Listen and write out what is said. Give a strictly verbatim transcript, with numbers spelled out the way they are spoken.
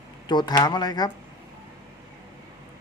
โจทย์ถามอะไรครับ